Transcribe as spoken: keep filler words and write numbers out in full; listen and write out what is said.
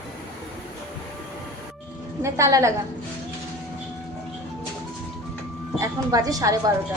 নে তালা লাগা। এখন বাজে সাড়ে বারোটা।